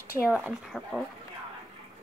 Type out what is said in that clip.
Teal and purple.